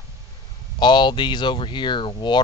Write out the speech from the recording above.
All these over here are water.